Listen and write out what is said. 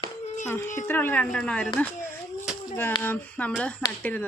ഇത്രയുള്ള രണ്ടെണ്ണമായിരുന്നു നമ്മൾ നട്ടിരുന്നത്.